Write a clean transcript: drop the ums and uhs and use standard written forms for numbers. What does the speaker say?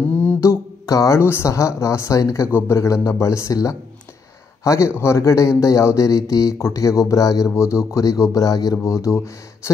ಒಂದು ಕಾಳು ಸಹ ರಾಸಾಯನಿಕ ಗೊಬ್ಬರಗಳನ್ನು ಬಳಸಿಲ್ಲ. ಹಾಗೆ ಹೊರಗಡೆಯಿಂದ ಯಾವುದೇ ರೀತಿ ಕೊಟ್ಟಿಗೆ ಗೊಬ್ಬರ ಆಗಿರ್ಬೋದು, ಕುರಿ ಗೊಬ್ಬರ ಆಗಿರ್ಬೋದು, ಸೊ.